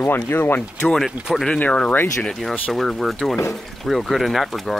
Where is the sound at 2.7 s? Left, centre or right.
Centre.